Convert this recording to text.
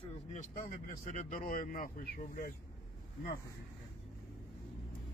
Ми стали, блядь, серед дороги, нахуй, що, блядь, нахуй, блядь.